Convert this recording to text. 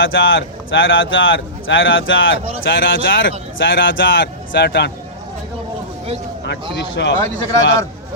4000, 4000, 4000, 4000, 4000, 4 টান 3800।